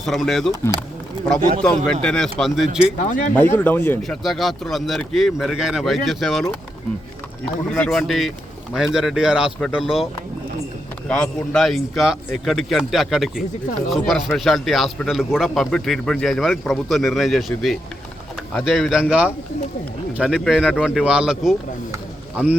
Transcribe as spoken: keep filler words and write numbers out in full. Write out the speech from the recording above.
అవసరం లేదు. ప్రభుత్వం వెంటనే స్పందించి మైకులు డౌన్ చేయండి. క్షతగాత్రులందరికీ మెరుగైన వైద్య సేవలు ఇప్పుడున్నటువంటి మహేందర్ రెడ్డి గారి హాస్పిటల్లో కాకుండా ఇంకా ఎక్కడికి అంటే అక్కడికి super speciality hospital కూడా పంపి ట్రీట్మెంట్ చేయమని ప్రభుత్వం నిర్ణయం చేసింది. అదేవిధంగా చనిపోయినటువంటి వాళ్లకు.